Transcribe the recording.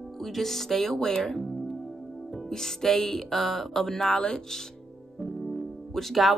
We just stay aware. We stay of knowledge, which God